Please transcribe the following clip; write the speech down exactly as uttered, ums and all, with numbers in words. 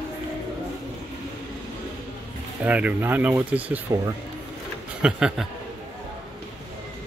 I do not know what this is for.